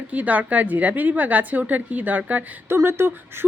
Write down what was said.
কি দরকার, জিরাফেরই বা গাছে ওঠার কি দরকার, তোমরা তো।